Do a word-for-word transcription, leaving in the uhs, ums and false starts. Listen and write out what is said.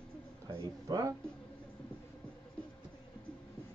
Paper.